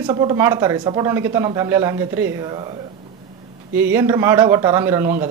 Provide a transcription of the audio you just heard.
Support ಮಾಡ್ತಾರೆ ರೀ. Support ಅನ್ನೋಕ್ಕಿಂತ ನಮ್ಮ ಫ್ಯಾಮ್ಲಿಯೆಲ್ಲ ಹಂಗೈತೆ ರೀ, ಏನ್ರ ಮಾಡ ಒಟ್ಟು ಆರಾಮಿರ ಅನ್ನುವಂಗೆ.